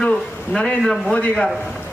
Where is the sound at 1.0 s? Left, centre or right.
Left.